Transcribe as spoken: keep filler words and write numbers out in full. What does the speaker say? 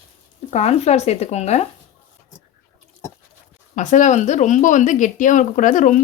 Cornflour சேர்த்துக்கோங்க. மசாலா வந்து ரொம்ப வந்து கெட்டியாகவும் இருக்கக்கூடாது, ரொம்ப.